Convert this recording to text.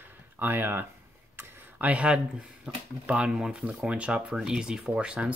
I had bought one from the coin shop for an easy 4 cents.